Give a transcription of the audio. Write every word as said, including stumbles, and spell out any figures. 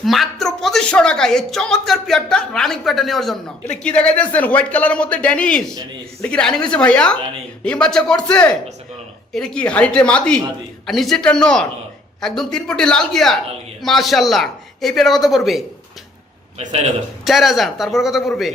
মাত্র পঁচিশশো টাকা এই চমৎকার পেয়ারটা রানিং পেয়ারটা নেওয়ার জন্য। এটা কি দেখাইতেছেন? হোয়াইট কালারের মধ্যে ড্যানিশ। ড্যানিশ। এটা কি রানিং হয়েছে ভাইয়া? রানিং। ডিম বাচ্চা করছে? বাচ্চা করানো। এটা কি হাড়িটে মাদি? মাদি। আর নিচেরটা নর। নর। একদম তিন পটি লাল গিয়ার। লাল গিয়ার। মাশাল্লাহ। এই পেয়ারটা কত পড়বে? ভাই চার হাজার। চার হাজার। তারপর কত পড়বে?